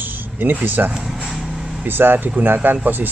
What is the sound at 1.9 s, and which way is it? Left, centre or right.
Speech, right.